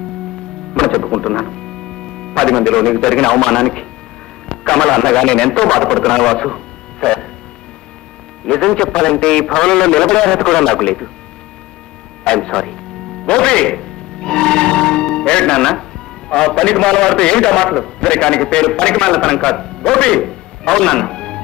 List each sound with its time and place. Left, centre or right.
0.7 s music: left
1.1 s a man's voice: centre
8.5 s a man's voice: centre
12.3 s speech: centre
13.3 s music: left
16.3 s a man's voice: centre